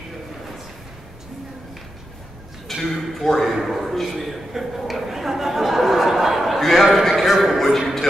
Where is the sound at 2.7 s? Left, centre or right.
Centre.